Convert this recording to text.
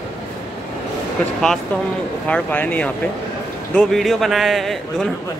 कुछ खास तो हम उखाड़ पाए नहीं यहाँ पे। दो वीडियो बनाए हैं दोनों।